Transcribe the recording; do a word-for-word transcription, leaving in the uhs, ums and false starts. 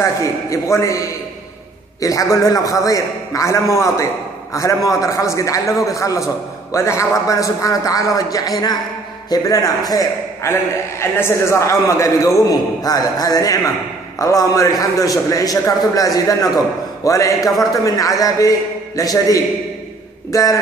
مساكين يبغون يلحقون لهم خضير مع أهل المواطير، أهل المواطير خلص قد علفوا قد خلصوا، وذحين ربنا سبحانه وتعالى رجع هنا هب لنا خير على الناس اللي زرعوهم ما قام يقوموا. هذا هذا نعمة. اللهم للحمد والشكر، لئن شكرتم لأزيدنكم ولئن كفرتم إن عذابي لشديد. قال.